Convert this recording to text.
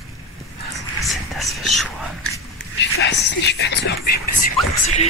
Was sind das für Schuhe? Ich weiß es nicht, ich finde es irgendwie ein bisschen gruselig.